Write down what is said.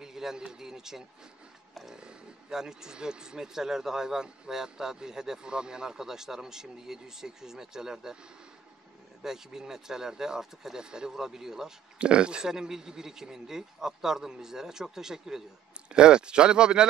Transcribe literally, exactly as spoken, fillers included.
Bilgilendirdiğin için. Yani üç yüz dört yüz metrelerde hayvan veyahut da bir hedef vuramayan arkadaşlarımız şimdi yedi yüz sekiz yüz metrelerde, belki bin metrelerde artık hedefleri vurabiliyorlar. Evet. Bu senin bilgi birikimindi. Aktardın bizlere. Çok teşekkür ediyorum. Evet. Canip abi neler